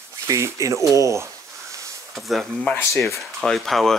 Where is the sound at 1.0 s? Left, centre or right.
Right.